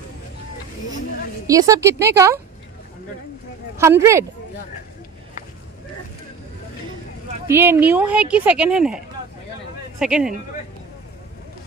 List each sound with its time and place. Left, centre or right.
1.5 s a woman's voice: centre
3.7 s a woman's voice: centre
7.4 s speech: centre